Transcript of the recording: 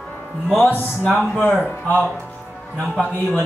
Most number of ng pag-iwalay.